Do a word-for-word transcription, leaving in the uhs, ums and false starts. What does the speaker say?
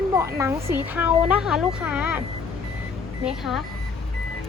เบาะหนังสีเทานะคะ ลูกค้า ไหมคะ